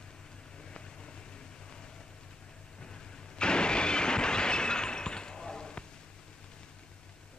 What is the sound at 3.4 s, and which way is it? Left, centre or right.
Shatter, left.